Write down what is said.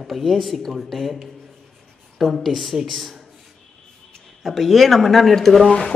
அப்போ A equal to 26. அப்போ ஏ நம்ம என்னன்னு எடுத்துக்கிறோம்?